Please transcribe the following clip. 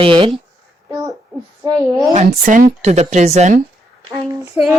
To Israel and sent to the prison and sent.